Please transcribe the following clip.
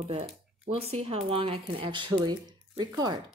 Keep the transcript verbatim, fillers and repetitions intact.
Bit. We'll see how long I can actually record.